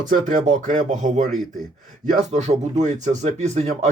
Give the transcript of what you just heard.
Це треба окремо говорити. Ясно, що будується з запізненням. А